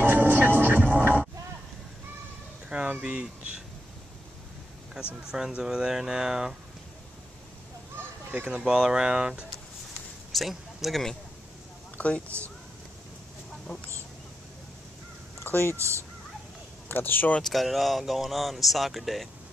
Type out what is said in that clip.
Crown Beach. Got some friends over there now. Kicking the ball around. See? Look at me. Cleats. Oops. Cleats. Got the shorts, got it all going on. It's soccer day.